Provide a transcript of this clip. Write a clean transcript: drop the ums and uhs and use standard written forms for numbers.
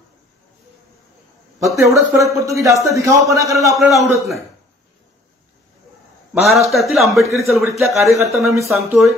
फक्त एवढाच फरक पडतो की जास्त दिखावापणा करायला आपल्याला आवडत नाही. महाराष्ट्रातील आंबेडकरी चळवळीतल्या कार्यकर्त्यांना मी सांगतोय.